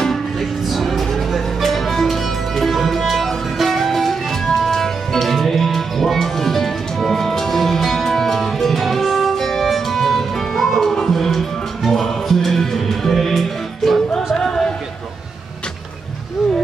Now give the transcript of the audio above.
Hey, hey, 1, 2, 1, 2, hey, hey. 1, 2, hey, hey.